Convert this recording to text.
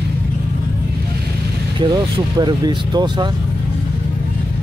Quedó súper vistosa.